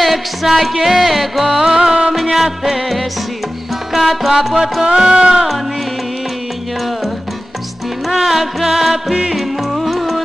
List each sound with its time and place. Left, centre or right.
0.0 s music: centre
2.1 s music: centre
4.8 s music: centre
8.1 s music: centre